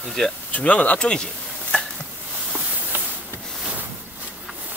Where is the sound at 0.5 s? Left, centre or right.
Left.